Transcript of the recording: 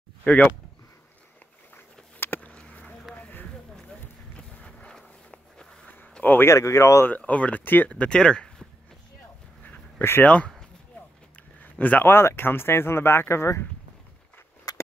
Here we go. Oh, we gotta go get all over the titter. Rochelle? Is that why all that cum stains on the back of her?